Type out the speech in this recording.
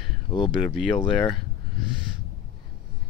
A little bit of eel there.